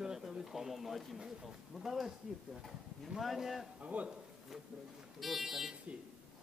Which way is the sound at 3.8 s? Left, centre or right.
Right.